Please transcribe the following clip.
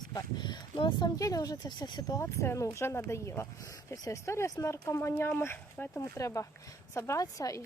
Но на самом деле уже ця вся ситуація, ну, вже надоела. Ця вся історія з наркоманями, поэтому треба собраться і.